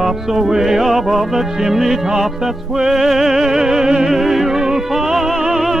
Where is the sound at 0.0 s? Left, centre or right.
Centre.